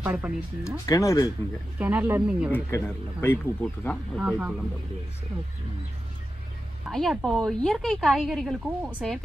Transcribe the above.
ஏற்பாடு பண்ணிருக்கீங்க? கிணறு இருக்குங்க. கிணறுல இருந்து இங்க வருது. கிணறுல பைப்பு போட்டுதான், பைப்புல இருந்து அப்படியே சார். ஐயா, இப்போ இயற்கை காய்கறிகளுக்கும் செயற்கை